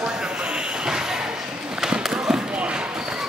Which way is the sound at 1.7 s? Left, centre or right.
Centre.